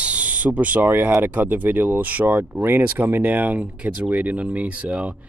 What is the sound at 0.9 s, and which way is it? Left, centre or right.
Speech, right.